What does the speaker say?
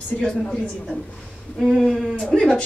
Серьезным кредитам. Ну и вообще.